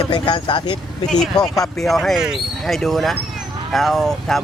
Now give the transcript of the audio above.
เป็นการสาธิตวิธีพอกผ้าเปียวให้ดูนะ เราทำ